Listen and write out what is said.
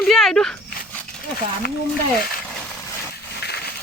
พี่ไอ้ดู ได้สามยุ่มได้